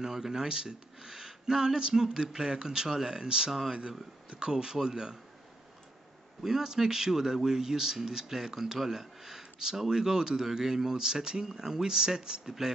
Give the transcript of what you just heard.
Organize it. Now let's move the PlayerController inside the core folder. We must make sure that we're using this player controller. So we go to the game mode setting and we set the player